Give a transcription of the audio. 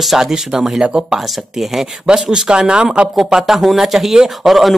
शादीशुदा महिला को पा सकते हैं। बस उसका नाम आपको पता होना चाहिए और।